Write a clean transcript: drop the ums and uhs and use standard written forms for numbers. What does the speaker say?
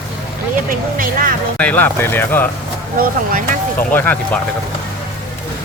นี่จะเป็นเครื่องในลาบโล ในลาบเลยๆก็ โล250 250 บาทเลยครับ